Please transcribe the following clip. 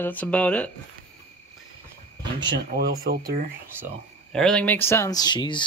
That's about it. Ancient oil filter. So everything makes sense. She's